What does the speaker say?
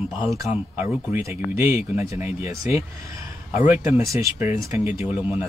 Bhal kam aru kuri thakibi de koina janai di ase. Aru ekta message parents khan ke dibole mon.